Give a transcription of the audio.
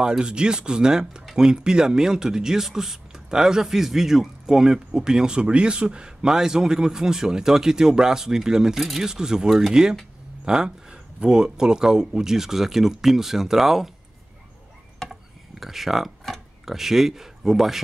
Vários discos, né? Com empilhamento de discos, tá? Eu já fiz vídeo com a minha opinião sobre isso, mas vamos ver como é que funciona. Então aqui tem o braço do empilhamento de discos, eu vou erguer, tá? Vou colocar o discos aqui no pino central, encaixar, encaixei, vou baixar.